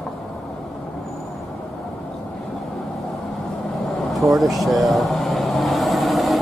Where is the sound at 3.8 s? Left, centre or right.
Centre.